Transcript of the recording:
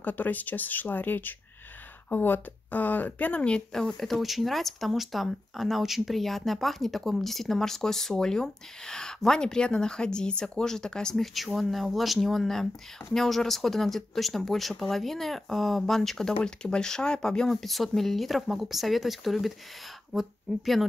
О которой сейчас шла речь. Вот. Пена мне это очень нравится, потому что она очень приятная, пахнет такой действительно морской солью. В ванне приятно находиться, кожа такая смягченная, увлажненная. У меня уже расходовано где-то точно больше половины. Баночка довольно-таки большая, по объему 500 мл. Могу посоветовать, кто любит вот пену.